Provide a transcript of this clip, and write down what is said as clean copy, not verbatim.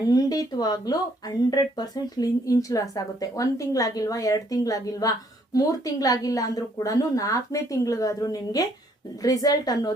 ಖಂಡಿತವಾಗ್ಲೂ 100% inch loss ಆಗುತ್ತೆ. ಒಂದು ತಿಂಗಳಾಗಿಲ್ವಾ, 2 ತಿಂಗಳಾಗಿಲ್ವಾ, 3 ತಿಂಗಳಾಗಿಲ್ಲ ಅಂದ್ರೂ ಕೂಡ 4ನೇ ತಿಂಗಳಿಗಾದ್ರೂ ನಿಮಗೆ ರಿಸಲ್ಟ್ ಅನ್ನೋದು.